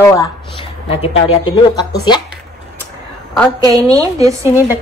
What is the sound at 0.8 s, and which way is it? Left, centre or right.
Speech, left.